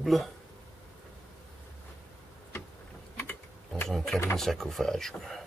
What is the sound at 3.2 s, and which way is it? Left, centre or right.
Mechanisms, left.